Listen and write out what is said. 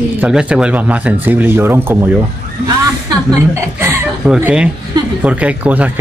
Tal vez te vuelvas más sensible y llorón como yo. ¿Por qué? Porque hay cosas que